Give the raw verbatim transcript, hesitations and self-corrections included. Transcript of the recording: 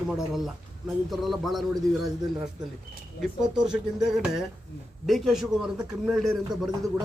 ಮಾಡೋರಲ್ಲ. ನಾವು ಇಂಥವ್ರನ್ನೆಲ್ಲ ಭಾಳ ನೋಡಿದ್ದೀವಿ ರಾಜ್ಯದಲ್ಲಿ, ರಾಷ್ಟ್ರದಲ್ಲಿ. ಇಪ್ಪತ್ತು ವರ್ಷಕ್ಕೆ ಹಿಂದೆಗಡೆ ಡಿ ಕೆ ಶಿವಕುಮಾರ್ ಅಂತ ಕ್ರಿಮಿನಲ್ ಡೈರಿ ಅಂತ ಬರೆದಿದ್ದು ಕೂಡ.